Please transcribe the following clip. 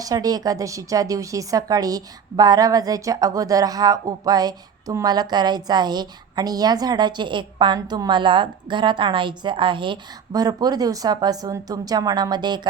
आषाढी एकादशीच्या दिवशी सकाळी 12 वाजायच्या अगोदर हा उपाय तुम्हाला करायचा आहे आणि या झाडाचे एक पान तुम्हाला घरात आणायचे आहे. भरपूर दिवसापासून तुमच्या मनामध्ये.